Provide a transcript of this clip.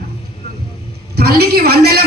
తల్లికి వందనం.